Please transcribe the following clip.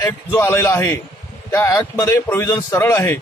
Act जो आलेला आहे त्या ॲक्टमध्ये प्रोव्हिजन सरळ आहे.